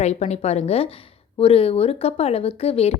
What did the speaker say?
Try பண்ணி பாருங்கள். ஒரு கப் அளவுக்கு.